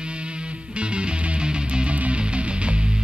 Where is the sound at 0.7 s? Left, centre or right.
Right.